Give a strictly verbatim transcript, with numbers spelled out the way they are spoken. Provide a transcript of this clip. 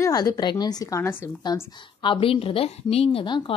அது ப்ரெக்னென்சிக்கான சிம்டம்ஸ் அப்படின்றத நீங்கள் தான்.